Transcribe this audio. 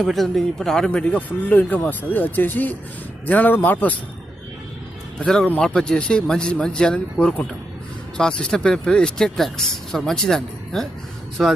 పెట్టేదంటే ఇప్పుడు ఆటోమేటిక్గా full income వస్తుంది. వచ్చేసి జనాలు కూడా మార్పు వస్తుంది, ప్రజలు కూడా మార్పు వచ్చేసి మంచి మంచి చేయాలని కోరుకుంటాం. సో ఆ సిస్టమ్ పేరు estate tax. So మంచిదండి. సో.